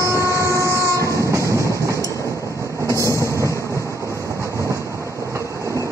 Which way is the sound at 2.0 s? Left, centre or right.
Left.